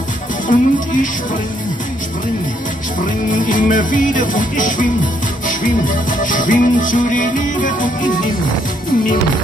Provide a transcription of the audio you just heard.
Und ich spring, spring, spring immer wieder und ich schwimm, schwimm, schwimm zu dir hinüber und ich nimm, nimm.